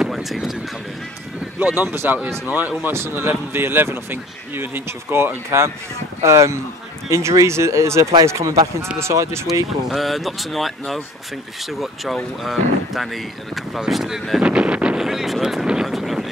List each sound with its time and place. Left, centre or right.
0.0 s vehicle: centre
1.6 s speech: right
2.8 s speech: right
6.2 s speech: right
9.8 s speech: centre
14.4 s speech: centre
15.0 s a sound: centre